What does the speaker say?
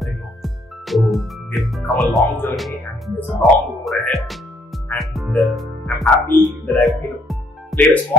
தெரியும். So come a long journey and there's a long road ahead, and I'm happy that I've played a small